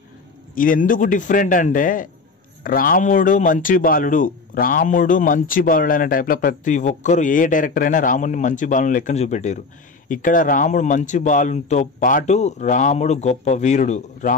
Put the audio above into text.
ఇది ఎందుకు డిఫరెంట్ అంటే రాముడు మంచి బాలుడు, రాముడు మంచి బాలుడు అనే టైప్లో ప్రతి ఒక్కరు ఏ డైరెక్టర్ అయినా రాముడిని మంచి బాలుని లెక్కన చూపెట్టారు. ఇక్కడ రాముడు మంచి బాలునితో పాటు రాముడు గొప్ప వీరుడు.